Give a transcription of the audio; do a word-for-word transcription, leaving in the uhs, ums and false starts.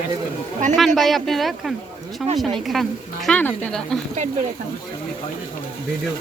খান ভাই, আপনারা খান, সমস্যা নাই, খান খান আপনারা। পেট ভরে খান। ভিডিও।